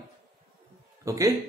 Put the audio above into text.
Okay.